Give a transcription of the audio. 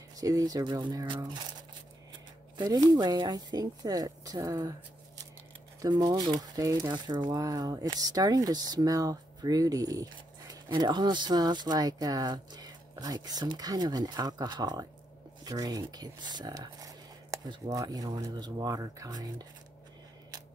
See, these are real narrow. But anyway, I think that the mold will fade after a while. It's starting to smell fruity, and it almost smells like some kind of an alcoholic drink. It's with water, you know, one of those water kind.